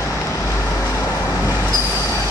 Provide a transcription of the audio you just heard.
(no speech)